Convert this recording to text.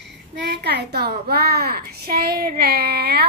แม่ไก่ตอบว่า ใช่แล้ว